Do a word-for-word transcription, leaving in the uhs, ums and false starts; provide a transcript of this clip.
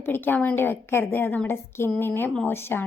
പിടിക്കാൻ വേണ്ടി വെക്കരുത്, അത് നമ്മുടെ സ്കിന്നിന് മോശമാണ്.